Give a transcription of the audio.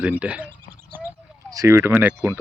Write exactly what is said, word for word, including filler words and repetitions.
తింటే C vitamin ఎక్కువ ఉంటుంది.